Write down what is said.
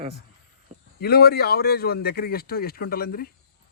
ಇಳುವರಿ ಆವರೇಜ್ ಒಂದು ಎಕರೆಗೆ ಎಷ್ಟು ಎಷ್ಟು ಕ್ವಿಂಟಲ್ ಅಂದ್ರಿ?